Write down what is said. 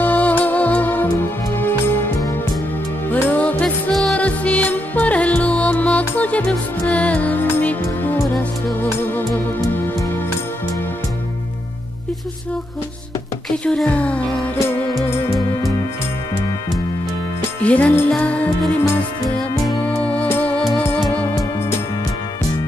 Profesor, siempre lo amado, lleve usted mi corazón. Y sus ojos que lloraron y eran lágrimas de amor.